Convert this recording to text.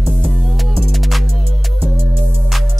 (no speech)